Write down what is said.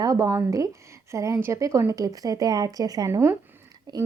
బాగుంది. సరే అని చెప్పి కొన్ని క్లిప్స్ అయితే యాడ్ చేశాను.